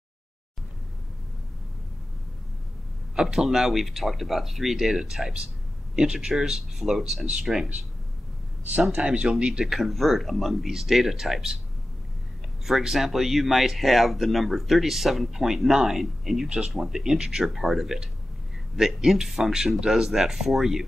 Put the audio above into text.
Up till now, we've talked about three data types: integers, floats, and strings. Sometimes you'll need to convert among these data types. For example, you might have the number 37.9 and you just want the integer part of it. The int function does that for you.